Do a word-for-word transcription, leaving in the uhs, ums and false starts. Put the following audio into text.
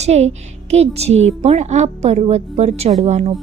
છે કે જે પણ આ પર્વત પર ચડવાનો.